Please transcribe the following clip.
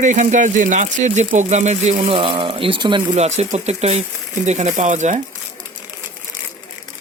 এখানকার যে নাচের যে প্রোগ্রামের যে ইনস্ট্রুমেন্টগুলো আছে প্রত্যেকটাই কিন্তু এখানে পাওয়া যায়।